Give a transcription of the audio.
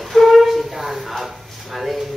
ชื่อการครับ มาเล่น